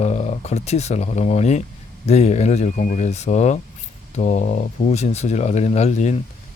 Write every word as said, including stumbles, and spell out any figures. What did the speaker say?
코르티솔 호르몬이 뇌에 에너지를 공급해서 또 부신 수질 아드레날린.